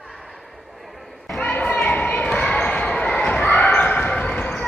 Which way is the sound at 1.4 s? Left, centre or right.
Left.